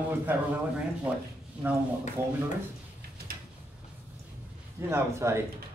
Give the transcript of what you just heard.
With parallelograms, like knowing what the formula is. You know it's a